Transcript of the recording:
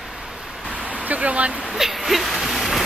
Çok romantik.